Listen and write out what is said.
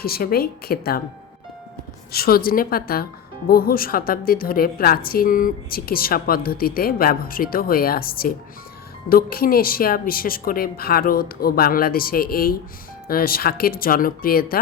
হিসেবেই খেতাম। সজনে পাতা বহু শতাব্দী ধরে প্রাচীন চিকিৎসা পদ্ধতিতে ব্যবহৃত হয়ে আসছে। দক্ষিণ এশিয়া, বিশেষ করে ভারত ও বাংলাদেশে এই শাকের জনপ্রিয়তা।